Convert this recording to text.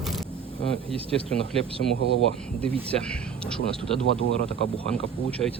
Естественно, хліб всьому голова. Дивіться, що у нас тут: 2 долара така буханка виходить.